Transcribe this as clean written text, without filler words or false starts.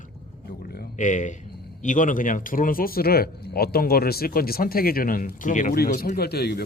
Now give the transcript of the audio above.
요걸로요? 예. 이거는 그냥 들어오는 소스를 어떤 거를 쓸 건지 선택해주는 기계라고 그럼 우리 이거 생각하시면 설교할 때 이거 몇